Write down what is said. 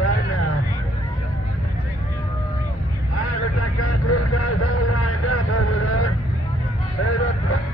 Right now. All right, looks like got little guys all lined up over there. There's a